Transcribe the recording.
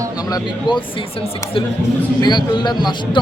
നമ്മളെ big boss season 6-ൽ നിങ്ങൾക്കുള്ള നഷ്ടം.